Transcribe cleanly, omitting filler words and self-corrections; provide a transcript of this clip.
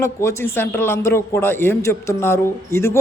Coaching సెంటర్లు అందరూ కూడా ఏం చెప్తున్నారు? ఇదిగో.